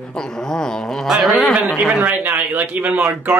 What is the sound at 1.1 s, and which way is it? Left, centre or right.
A man's voice, centre.